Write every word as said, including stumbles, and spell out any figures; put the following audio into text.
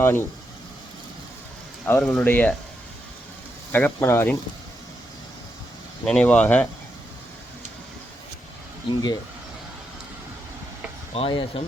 ராணி அவர்களுடைய தகப்பனாரின் நினைவாக இங்கே பாயசம்.